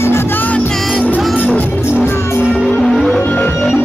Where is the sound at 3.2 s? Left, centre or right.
Left.